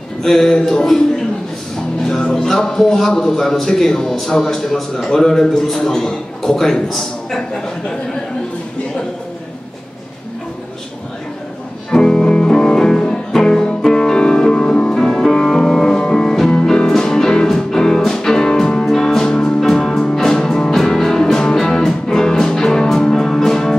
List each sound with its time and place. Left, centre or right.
0.2 s a man's voice: centre
0.6 s speech: left
1.8 s music: centre
2.4 s a man's voice: centre
11.9 s music: centre
15.2 s music: centre